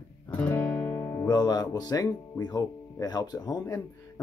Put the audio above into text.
We'll sing. We hope it helps at home, and